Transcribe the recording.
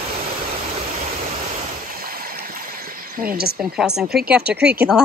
We've just been crossing creek after creek in the